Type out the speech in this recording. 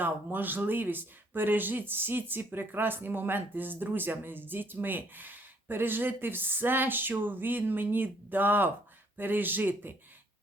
Можливість пережити всі ці прекрасні моменти з друзями, з дітьми, пережити все, що він мені дав пережити.